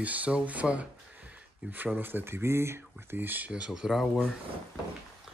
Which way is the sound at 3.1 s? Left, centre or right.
Right.